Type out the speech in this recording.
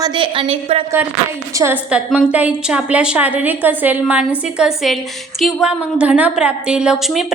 मध्ये अनेक प्रकारच्या इच्छा असतात. मग त्या इच्छा आपल्या शारीरिक असेल, मानसिक असेल किंवा मग धनप्राप्ती, लक्ष्मी.